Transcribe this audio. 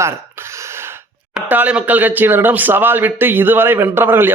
பாட்டாளி மக்கள் கட்சியினரிடம் சவால் விட்டு இதுவரை வென்றவர்கள்.